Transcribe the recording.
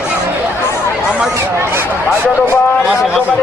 Masuk, masuk.